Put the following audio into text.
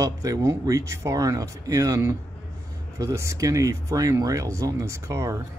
They won't reach far enough in for the skinny frame rails on this car.